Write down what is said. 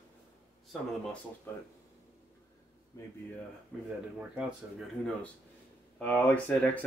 Some of the muscles, but maybe that didn't work out so good. Who knows? Like I said,